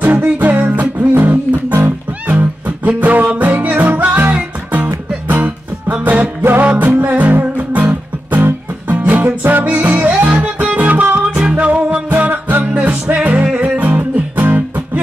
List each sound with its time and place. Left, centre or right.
0.0 s music: right
5.4 s music: right
12.7 s music: right